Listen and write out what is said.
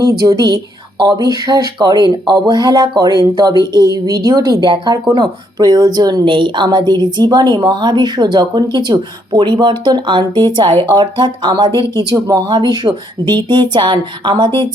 যদি অবিশ্বাস করেন, অবহেলা করেন, তবে এই ভিডিওটি দেখার কোনো প্রয়োজন নেই। আমাদের জীবনে মহাবিশ্ব যখন কিছু পরিবর্তন আনতে চায়, অর্থাৎ আমাদের কিছু মহাবিশ্ব দিতে চান, আমাদের।